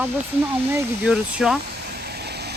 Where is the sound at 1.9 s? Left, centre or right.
Right.